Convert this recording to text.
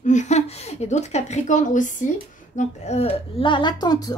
Et d'autres Capricornes aussi. Donc, l'attente,